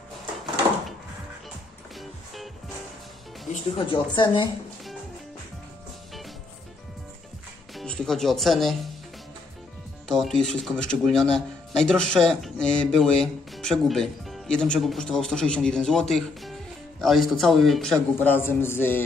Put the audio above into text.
Jeśli chodzi o ceny, to tu jest wszystko wyszczególnione. Najdroższe były przeguby. Jeden przegub kosztował 161 zł, ale jest to cały przegub razem z